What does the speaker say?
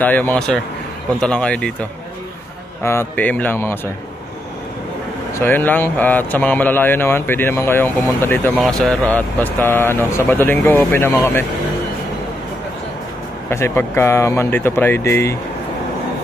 Tayo mga sir. Punta lang kayo dito. At PM lang mga sir. So yun lang. At sa mga malalayo naman, pwede naman kayong pumunta dito mga sir. At basta ano, Sabado Linggo open naman kami. Kasi pagka Monday to Friday,